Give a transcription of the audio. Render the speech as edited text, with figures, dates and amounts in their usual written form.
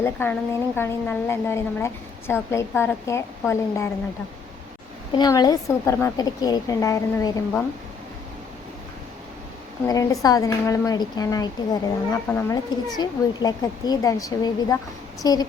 കാണുന്നതിനും കാണി നല്ല എന്താ പറയുക, നമ്മളെ ചോക്ലേറ്റ് ബാറൊക്കെ പോലെ ഉണ്ടായിരുന്നു കേട്ടോ. പിന്നെ നമ്മൾ സൂപ്പർ മാർക്കറ്റിൽ കയറിയിട്ടുണ്ടായിരുന്നു. വരുമ്പം ഒന്ന് രണ്ട് സാധനങ്ങൾ മേടിക്കാനായിട്ട് കയറിയതാണ്. അപ്പോൾ നമ്മൾ തിരിച്ച് വീട്ടിലേക്ക് എത്തി. ധനുഷ് ബേബിത ചെരുപ്പ്.